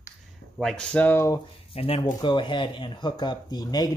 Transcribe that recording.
Like so. And then we'll go ahead and hook up the negative.